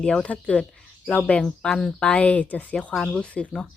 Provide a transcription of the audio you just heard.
เดี๋ยวถ้าเกิดเราแบ่งปันไปจะเสียความรู้สึกเนาะ